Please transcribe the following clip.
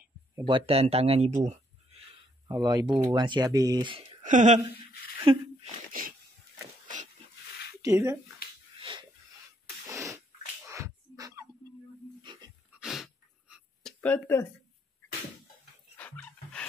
Buatan tangan ibu. Allah, ibu masih habis. Tidak. Batas.